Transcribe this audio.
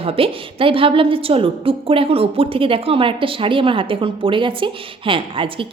হবে। তাই ভাবলাম যে চলো টুক করে এখন ওপর থেকে দেখো আমার একটা শাড়ি আমার হাতে এখন পড়ে গেছে। হ্যাঁ, আজকে।